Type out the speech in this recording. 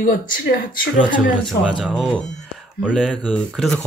이거 치료하면서. 그렇죠, 그렇죠. 맞아. 원래 그래서.